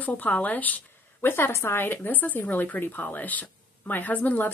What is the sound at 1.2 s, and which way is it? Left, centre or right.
Speech, left.